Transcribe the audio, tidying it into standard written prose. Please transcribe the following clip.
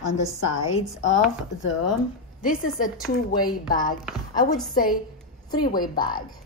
On the sides of the, this is a two-way bag. I would say three-way bag.